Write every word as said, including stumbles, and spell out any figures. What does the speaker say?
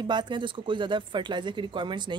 बात करें तो इसको कोई ज़्यादा फर्टिलाइज़र की रिक्वायरमेंट्स नहीं।